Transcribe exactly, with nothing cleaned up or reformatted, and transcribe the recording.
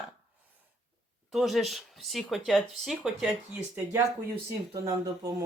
Тоже ж всі хотять, всі хотять їсти. Дякую всім, хто нам допомог.